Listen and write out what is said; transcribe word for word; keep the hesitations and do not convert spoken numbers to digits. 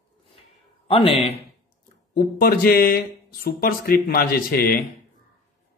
અને ઉપર જે સુપરસ્ક્રિપ્ટમાં જે છે.